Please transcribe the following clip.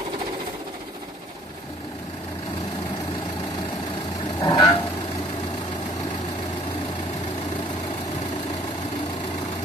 (no speech)